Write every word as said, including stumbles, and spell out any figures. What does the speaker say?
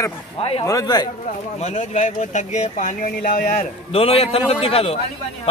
मनोज भाई, मनोज भाई बहुत थक गए, पानी वानी लाओ यार। दोनों ये थम्स अप दिखा दो।